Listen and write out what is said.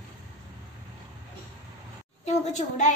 നമുക്ക് ചൂടായ.